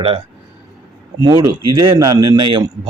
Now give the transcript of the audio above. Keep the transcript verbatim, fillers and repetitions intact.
మూడు. ఇదే నా నిర్ణయం.